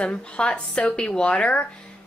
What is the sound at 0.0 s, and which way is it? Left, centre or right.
Speech, centre.